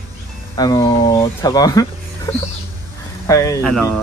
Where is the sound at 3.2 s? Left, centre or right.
Centre.